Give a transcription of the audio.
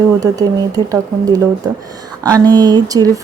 होतं ते मी इथे टाकून दिलं होतं आणि चिली.